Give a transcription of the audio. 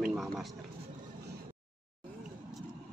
Mga master.